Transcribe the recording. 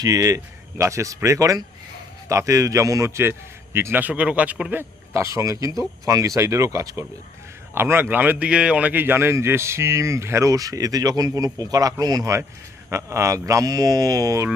মিশিয়ে গাছে স্প্রে করেন, তাতে যেমন হচ্ছে কীটনাশকেরও কাজ করবে, তার সঙ্গে কিন্তু ফাঙ্গিসাইডেরও কাজ করবে। আপনারা গ্রামের দিকে অনেকেই জানেন যে শিম, ঢেঁড়স এতে যখন কোনো পোকার আক্রমণ হয়, গ্রাম্য